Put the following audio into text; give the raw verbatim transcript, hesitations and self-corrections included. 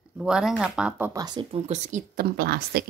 Luarnya nggak apa-apa, pasti bungkus hitam plastik.